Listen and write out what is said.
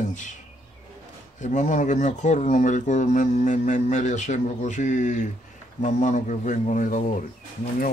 E man mano che mi occorrono me li assemblo così man mano che vengono i lavori. Non ne ho.